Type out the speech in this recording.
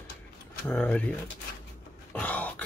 Right here. Oh,